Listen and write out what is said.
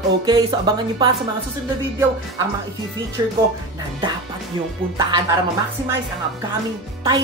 Okay, so abangan nyo pa sa mga susunod na video ang mga i-feature ko na dapat nyong puntahan para ma-maximize ang upcoming.